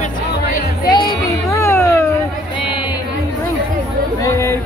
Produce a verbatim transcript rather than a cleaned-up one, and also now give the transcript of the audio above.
Baby Ruth. Baby Ruth.